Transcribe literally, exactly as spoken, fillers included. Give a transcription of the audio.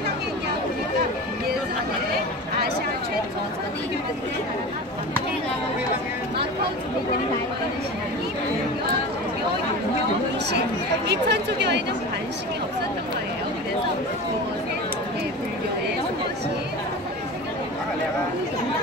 했냐 보니까 예전에 아시아 최초 천주교를 나라가 마카오 주민들이 많이 신앙이 불교, 종교, 유교, 미신. 이 천주교에는 관심이 없었던 거예요. 그래서 그것에 네, 불교의 수호신.